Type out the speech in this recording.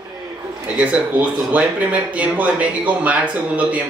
Hay que ser justos. Buen primer tiempo de México, mal segundo tiempo.